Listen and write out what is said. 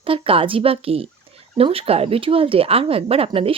তার কাজই বা কী? নমস্কার, বিউটি ওয়ার্ল্ডে আরও একবার আপনাদের।